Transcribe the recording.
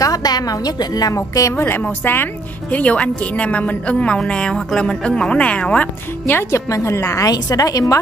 Có ba màu nhất định là màu kem với lại màu xám. Thì ví dụ anh chị nào mà mình ưng màu nào hoặc là mình ưng mẫu nào á, nhớ chụp màn hình lại, sau đó inbox.